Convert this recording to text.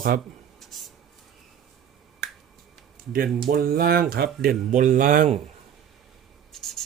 ครับ เด่นบนล่างครับ เด่นบนล่าง